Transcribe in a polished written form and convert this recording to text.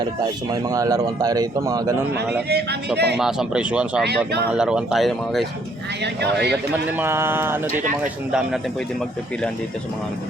Tayo so may mga laruan tayo rito, mga ganun, so pangmasang presyuhan sa about mga laruan tayo mga guys. Oh, iba't iba din mga ano dito mga guys, ang dami natin pwede magpipilian dito sa mga ano.